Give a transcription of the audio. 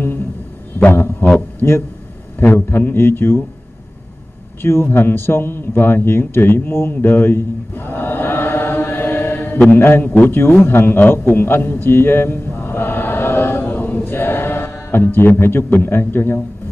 Và hợp nhất theo thánh ý Chúa. Chúa hằng sống và hiển trị muôn đời. Amen. Bình an của Chúa hằng ở cùng anh chị em. Anh chị em hãy chúc bình an cho nhau.